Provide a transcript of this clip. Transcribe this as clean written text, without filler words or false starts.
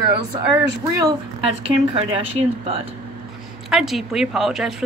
Girls are as real as Kim Kardashian's butt. I deeply apologize for